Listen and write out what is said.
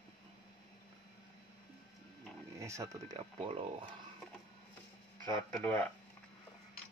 Ini 130. 1 2.